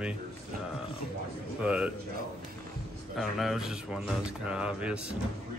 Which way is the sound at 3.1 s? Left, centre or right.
Centre.